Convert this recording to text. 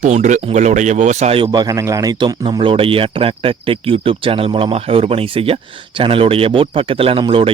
போன்று உங்களுடைய விவசாய உபகரணங்கள் அனைத்தும் நம்மளுடைய Tractor Tech YouTube channel மூலமாக விற்பனை செய்ய சேனலுடைய போர்ட் பக்கத்தில் நம்மளுடைய